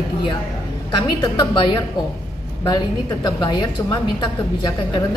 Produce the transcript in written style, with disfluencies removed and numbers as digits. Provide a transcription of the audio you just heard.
Dia. Kami tetap bayar kok. Bali ini tetap bayar, cuma minta kebijakan karena.